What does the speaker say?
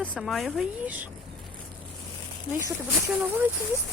Сама його їж. Ну і що, ти будеш його на вулиці їсти?